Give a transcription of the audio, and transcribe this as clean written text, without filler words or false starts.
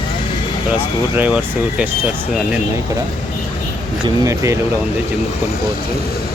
ఇక్కడ screw drivers, testers అన్నీ ఉన్నాయి. ఇక్కడ జిమ్ మెటీరియల్ కూడా ఉంది, జిమ్ కొనుక్కోవచ్చు.